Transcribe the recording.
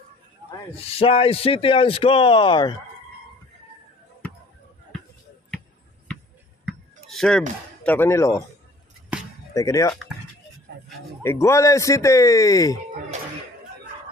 Sai City ang score. Serve Tatanilo. Teka dia. Iguales City.